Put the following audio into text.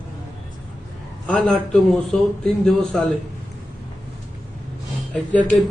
हा नाट्य महोत्सव 3 दिवस चालेल. याच्यातले.